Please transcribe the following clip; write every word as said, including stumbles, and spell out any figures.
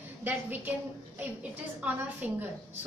That we can, it is on our finger. So.